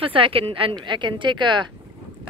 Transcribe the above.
So I can take a.